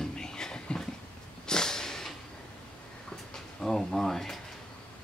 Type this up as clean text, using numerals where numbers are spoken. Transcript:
Me. Oh my.